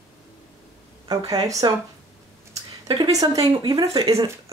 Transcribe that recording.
Okay, so there could be something, even if there isn't